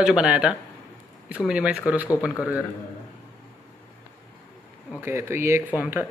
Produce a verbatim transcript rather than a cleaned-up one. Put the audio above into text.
जो बनाया था, इसको मिनिमाइज़ करो, उसको ओपन करो ज़रा। ओके, तो ये एक फॉर्म था।